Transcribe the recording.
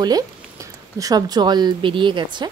বলে সব জল বেরিয়ে গেছে।